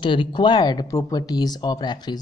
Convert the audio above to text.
Required properties of refrigerant.